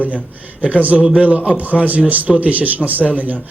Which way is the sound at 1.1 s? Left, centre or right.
Right.